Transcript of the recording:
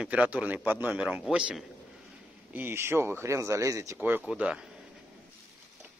Температурный под номером 8. И еще вы хрен залезете кое-куда.